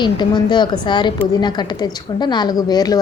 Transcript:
ఇంటి ముందు ఒకసారి పుదీనా కట్ట తెచ్చుకుంటే 4 వేర్లు.